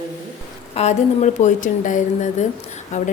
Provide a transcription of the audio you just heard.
ആദ്യം നമ്മൾ പോയിട്ടുണ്ടായിരുന്നത് അവിടെ.